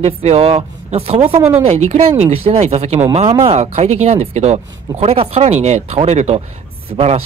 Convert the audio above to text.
ですよ。そもそものね、リクライニングしてない座席もまあまあ快適なんですけど、これがさらにね、倒れると素晴らしい。